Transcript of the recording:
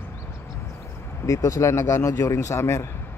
Dito sila nagano during summer.